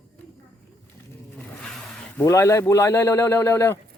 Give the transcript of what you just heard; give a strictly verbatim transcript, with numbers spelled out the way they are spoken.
บูลอยเลยบูลอยเลยเร็วเร็วเร็วเร็วเร็ว.